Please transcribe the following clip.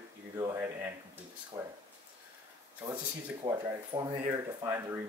You can go ahead and complete the square. So let's just use the quadratic formula here to find the